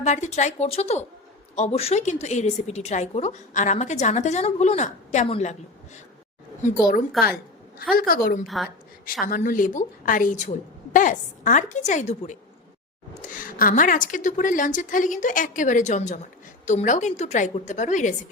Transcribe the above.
বাড়িতে ট্রাই করছো তো? অবশ্যই কিন্তু এই রেসিপিটি ট্রাই করো আর আমাকে জানাতে যেন ভুলো না কেমন লাগলো। গরমকাল, হালকা গরম ভাত, সামান্য লেবু আর এই ঝোল, ব্যাস আর কি চাই দুপুরে। আমার আজকের দুপুরের লাঞ্চের থালি কিন্তু একেবারে জমজমাট। তোমরাও কিন্তু ট্রাই করতে পারো এই রেসিপি।